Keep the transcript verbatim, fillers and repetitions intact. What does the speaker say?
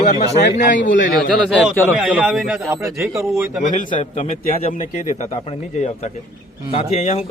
વારમાં સાહેબને અહીં બોલાવી લેવાના. ચલો સાહેબ, ચલો. તમે અહીંયા આવીને આપણે જે કરવું હોય તમે. ગોહિલ સાહેબ, તમે ત્યાં જ અમને કહી દેતા હતા, આપણે નહીં જઈ આવતા કે ત્યાંથી અહીંયા હું.